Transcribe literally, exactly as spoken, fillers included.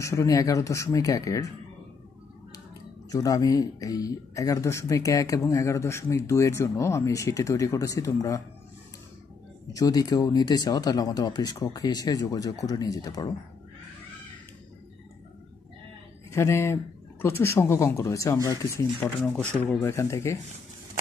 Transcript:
অনুশীলনী এগারো দশমিক একের জন্য আমি এই এগারো দশমিক এক এবং এগারো দশমিক দুইয়ের জন্য আমি শিটে তৈরি করেছি। তোমরা যদি কেউ নিতে চাও তাহলে আমাদের অফিস কক্ষে এসে যোগাযোগ করে নিয়ে যেতে পারো। এখানে প্রচুর সংখ্যক অঙ্ক রয়েছে, আমরা কিছু ইম্পর্টেন্ট অঙ্ক শুরু করবো এখান থেকে।